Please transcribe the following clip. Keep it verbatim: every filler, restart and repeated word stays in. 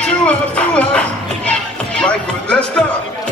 Two hops, two hops. Right foot, let's start.